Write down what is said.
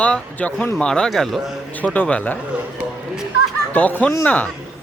যখন মারা গেল ছোটবেলায়, তখন না।